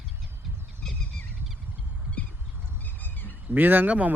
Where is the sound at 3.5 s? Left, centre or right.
Right.